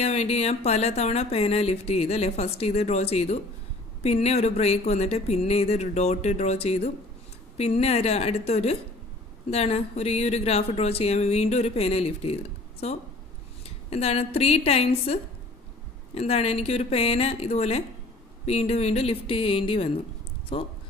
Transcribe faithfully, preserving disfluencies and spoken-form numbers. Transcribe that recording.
വേണ്ടി ഞാൻ പല തവണ പേന ലിഫ്റ്റ് ചെയ്ത് അല്ലേ? ഫസ്റ്റ് ഇത് ഡ്രോ ചെയ്തു, പിന്നെ ഒരു ബ്രേക്ക് വന്നിട്ട് പിന്നെ ഇത് ഡോട്ട് ഡ്രോ ചെയ്തു, പിന്നെ അടുത്തൊരു എന്താണ് ഒരു ഈ ഒരു ഗ്രാഫ് ഡ്രോ ചെയ്യാൻ വീണ്ടും ഒരു പേന ലിഫ്റ്റ് ചെയ്തു. സോ എന്താണ് ത്രീ ടൈംസ് എന്താണ് എനിക്കൊരു പേന ഇതുപോലെ വീണ്ടും വീണ്ടും ലിഫ്റ്റ് ചെയ്യേണ്ടി വന്നു. സോ.